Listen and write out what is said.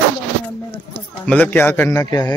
मतलब क्या करना क्या है?